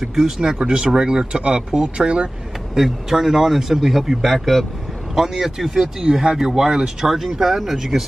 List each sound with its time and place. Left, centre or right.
0.0 s speech: centre
0.4 s speech: right
3.1 s speech: centre
5.1 s speech: centre
7.1 s speech: centre